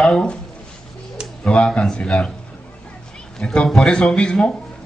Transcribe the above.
Pago lo va a cancelar. Entonces, por eso mismo,